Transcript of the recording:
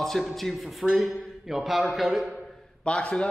I'll ship it to you for free. You know, powder coat it, box it up.